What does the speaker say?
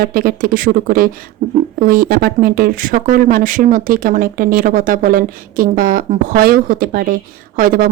Caretaker থেকে শুরু করে ওই অ্যাপার্টমেন্টের সকল মানুষের মধ্যেই কেমন একটা নীরবতা বলেন কিংবা ভয়ও হতে পারে, হয়তোবা।